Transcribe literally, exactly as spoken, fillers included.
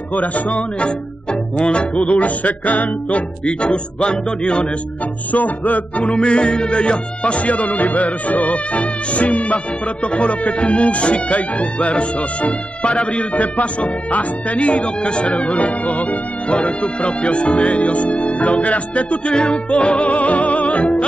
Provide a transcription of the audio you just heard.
Corazones con tu dulce canto y tus bandoneones. Sos de cuna humilde y has paseado el universo, sin más protocolo que tu música y tus versos. Para abrirte paso has tenido que ser brujo, por tus propios medios lograste tu triunfo.